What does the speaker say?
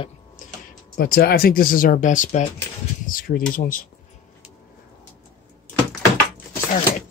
But I think this is our best bet. Screw these ones. All right.